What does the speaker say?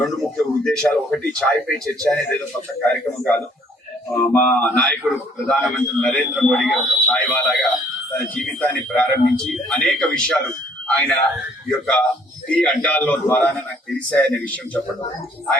రెండు ముఖ్య ఉద్దేశాలు. ఒకటి, చాయ్ పై చర్చ అనేది ఏదో కొత్త కార్యక్రమం కాదు. మా నాయకుడు ప్రధానమంత్రి నరేంద్ర మోడీ గారు ఒక చాయ్ వాలాగా తన జీవితాన్ని ప్రారంభించి అనేక విషయాలు ఆయన ఈ యొక్క టీ అడ్డాల్లో ద్వారానే నాకు తెలిసాయనే విషయం చెప్పడం. ఆయన.